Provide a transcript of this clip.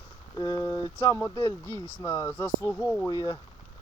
Ця модель дійсно заслуговує.